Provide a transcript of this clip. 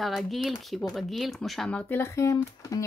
הרגיל, כי הוא רגיל, כמו שאמרתי לכם. אני